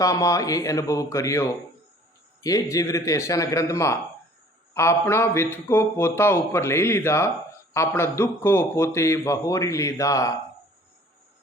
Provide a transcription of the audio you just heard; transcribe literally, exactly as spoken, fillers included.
એ અનુભવ કર્યો. એ જેવી રીતે યશાયાના ગ્રંથમાં આપણા વિથકો પોતા ઉપર લઈ લીધા, આપણા દુઃખો પોતે વહોરી લીધા.